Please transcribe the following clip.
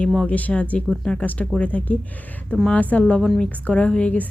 মগের সাহায্যে ঘুটনার কাজটা করে থাকি। তো মাছ আর লবণ মিক্স করা হয়ে গেছে।